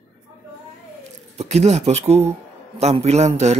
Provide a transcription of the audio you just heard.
Beginilah bosku tampilan dari.